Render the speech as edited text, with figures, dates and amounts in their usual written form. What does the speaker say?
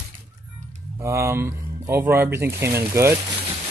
Overall, everything came in good.